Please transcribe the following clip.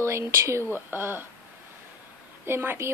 Willing to, they might be